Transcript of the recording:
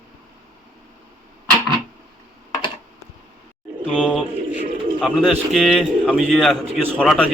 তো আপনাদেরকে আমি যে আজকে সরাটা।